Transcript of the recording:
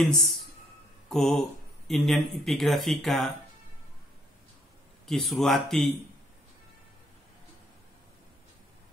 को Indian epigraphy की शुरुआती।